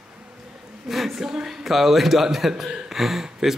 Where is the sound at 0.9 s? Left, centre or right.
Centre.